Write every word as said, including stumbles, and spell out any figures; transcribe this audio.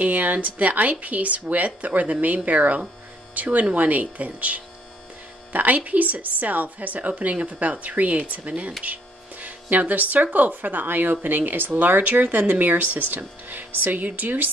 And the eyepiece width, or the main barrel, two and one eighth inch. The eyepiece itself has an opening of about three eighths of an inch. Now the circle for the eye opening is larger than the mirror system, so you do